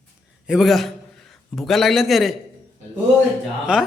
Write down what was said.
हे बघा, भुका लागल्यात काय रे? होय. हा.